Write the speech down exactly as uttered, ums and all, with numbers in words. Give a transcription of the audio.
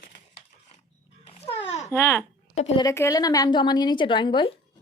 হ্যাঁ, ফেলে রেখে এলে না ম্যাম জমা নিয়ে নিচ্ছে ড্রয়িং বই।